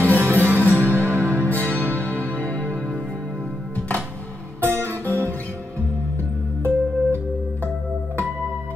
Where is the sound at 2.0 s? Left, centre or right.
Left.